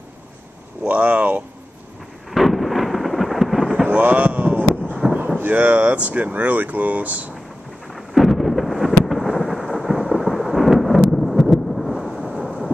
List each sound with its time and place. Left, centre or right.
0.8 s speech: right
2.3 s thunder: centre
3.8 s a sound: right
4.9 s fireworks: centre
5.4 s speech: right
7.9 s thunder: centre